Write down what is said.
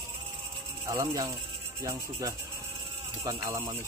Alam yang sudah bukan alam manusia.